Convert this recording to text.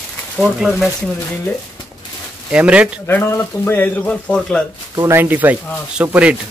Four colour matching ఉంది దీనిలో. ఏం రేట్? 295 రూపాయలు, four colour. 295. Super hit.